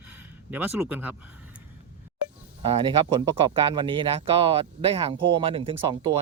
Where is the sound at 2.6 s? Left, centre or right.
Centre.